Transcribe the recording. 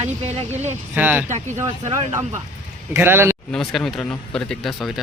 पाणी प्यायला गेले टाकीजवळ सरळ लांबा. घराला. नमस्कार मित्रांनो, परत एकदा स्वागत आहे.